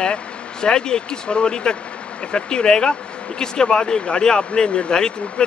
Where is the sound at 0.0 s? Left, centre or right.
Left.